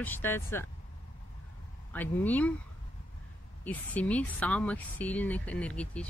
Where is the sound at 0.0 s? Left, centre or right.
Centre.